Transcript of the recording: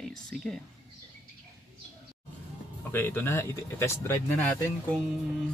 Sige. Okay, ito na. I-test drive na natin kung